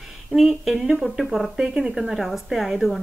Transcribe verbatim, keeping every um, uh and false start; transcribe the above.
ഇനി എല്ല് പൊട്ടി പുറത്തേക്ക് നിൽക്കുന്ന ഒരവസ്ഥ ആയതുകൊണ്ട്.